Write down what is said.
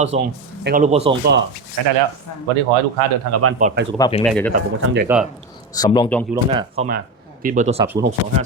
ทรงให้เขารูปเข้าทรงก็ใช้ได้แล้ว วันนี้ขอให้ลูกค้าเดินทางกลับบ้านปลอดภัยสุขภาพแข็งแรงอยากจะตัดผมกับช่างใหญ่ก็สำรองจองคิวล่วงหน้าเข้ามาที่เบอร์โทรศัพท์ 0625